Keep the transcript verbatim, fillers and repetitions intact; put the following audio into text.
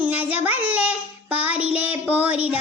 അജബല്ലേ പാരിലെ പോരിത.